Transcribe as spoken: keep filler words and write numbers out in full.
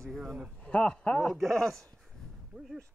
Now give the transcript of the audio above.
Here on the, the old gas. Where's your